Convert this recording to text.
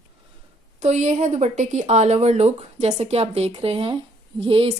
तो ये है दुपट्टे की all over look, जैसे कि आप देख रहे हैं। ये।